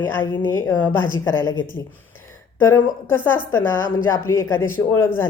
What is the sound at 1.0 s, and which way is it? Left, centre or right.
Speech, left.